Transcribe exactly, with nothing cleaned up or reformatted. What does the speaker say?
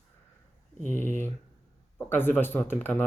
i pokazywać to na tym kanale.